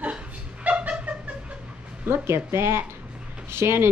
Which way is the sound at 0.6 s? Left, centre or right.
Right.